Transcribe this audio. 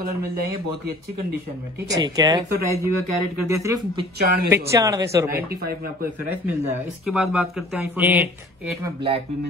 Colour मिल जाएंगे, बहुत ही अच्छी कंडीशन में, ठीक है। ठीक है। 128 जीबी का क्या रेट कर दिया? सिर्फ 9500। 9500 रुपए। 95 में आपको 128 मिल जाएगा। इसके बाद बात करते हैं आईफोन 8। 8 में ब्लैक भी मिल।